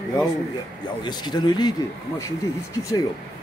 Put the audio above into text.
Ya eskiden öyleydi ama şimdi hiç kimse yok.